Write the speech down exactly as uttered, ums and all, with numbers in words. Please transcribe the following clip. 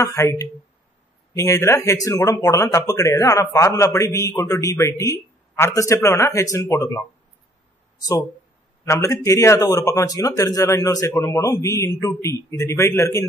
Height. நீங்க இதுல ஹெச்னு கூட போடலாம், தப்பு கிடையாது. ஆனா ஃபார்முலா படி V equal to D by T. அடுத்த ஸ்டெப்ல வேணா ஹெச்னு போட்டுக்கலாம். ஸோ நம்மளுக்கு தெரியாத ஒரு பக்கம் வச்சுக்கணும், தெரிஞ்சதெல்லாம் இன்னொரு சைட் கொண்டு போகணும். We into D, இது டிவைட்ல இருக்கு.